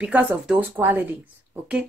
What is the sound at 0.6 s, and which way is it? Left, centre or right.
Speech, right.